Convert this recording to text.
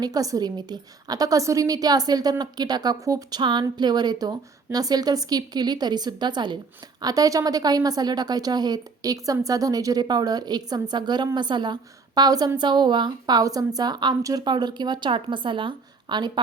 आणि कसुरी मेथी. आता कसुरी मेथी असेल तर नक्की टाका, खूप छान फ्लेवर येतो. नसेल तर स्किप केली तरीसुद्धा चालेल. आता याच्यामध्ये काही मसाले टाकायचे आहेत. 1 चमचा धनेजिरे पावडर, 1 चमचा गरम मसाला, पाव चमचा ओवा, पाव चमचा आमचूर पावडर किंवा चाट मसाला आणि